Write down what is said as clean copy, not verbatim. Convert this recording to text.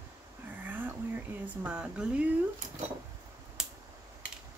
All right, where is my glue?